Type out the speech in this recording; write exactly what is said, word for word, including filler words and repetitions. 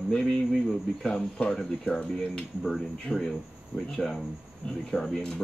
Maybe we will become part of the Caribbean Birding Trail, which um, the Caribbean.